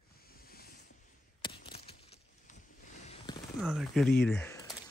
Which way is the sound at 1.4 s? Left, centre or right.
Centre.